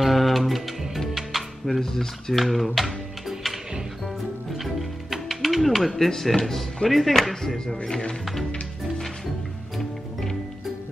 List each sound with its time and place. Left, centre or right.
0.0 s music: centre
1.8 s speech: centre
2.3 s music: centre
5.9 s speech: centre